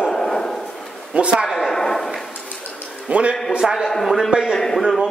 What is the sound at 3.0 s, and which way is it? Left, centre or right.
Speech, right.